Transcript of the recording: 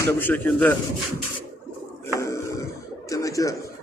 De bu şekilde teneke.